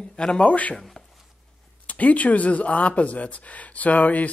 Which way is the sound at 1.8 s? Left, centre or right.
Left.